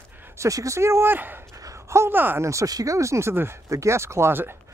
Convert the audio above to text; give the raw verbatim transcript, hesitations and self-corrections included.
So she goes, you know what? Hold on. And so she goes into the, the guest closet.